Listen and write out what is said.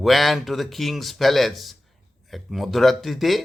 Went to the king's palace. এক মধ্যরাত্রিতে।